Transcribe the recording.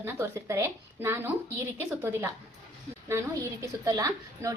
ತೋರಿಸಿರ್ತಾರೆ. ನಾನು ಈ ರೀತಿ ಸುತ್ತೋದಿಲ್ಲ, ನಾನು ಈ ರೀತಿ ಸುತ್ತಲ್ಲ ನೋಡಿ.